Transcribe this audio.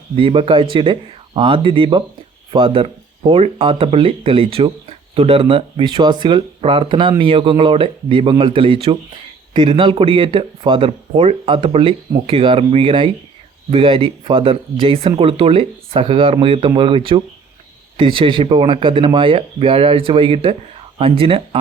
ദീപക്കാഴ്ചയുടെ ആദ്യ ദീപം father Paul Athappally തെളിയിച്ചു. തുടർന്ന് വിശ്വാസികൾ പ്രാർത്ഥനാ നിയോഗങ്ങളോടെ ദീപങ്ങൾ തെളിയിച്ചു. തിരുനാൾ കൊടിയേറ്റ് ഫാദർ പോൾ ആത്തപ്പള്ളി മുഖ്യകാർമ്മികനായി. വികാരി ഫാദർ ജെയ്സൺ കൊളുത്തുള്ളി സഹകാർമ്മികത്വം വഹിച്ചു. തിരുശേഷിപ്പ് വണക്ക ദിനമായ വ്യാഴാഴ്ച വൈകിട്ട് 5-ന്.